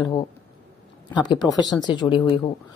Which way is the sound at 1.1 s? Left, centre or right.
Centre.